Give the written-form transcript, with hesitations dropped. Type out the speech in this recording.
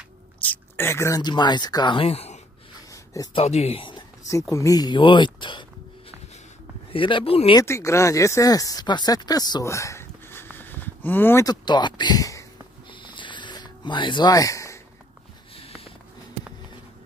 É grande demais esse carro, hein? Esse tal de 5008. Ele é bonito e grande. Esse é para 7 pessoas. Muito top. Mas vai.